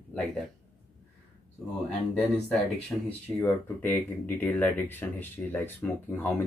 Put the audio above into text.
like that. So, and then is the addiction history. You have to take detailed addiction history like smoking, how many.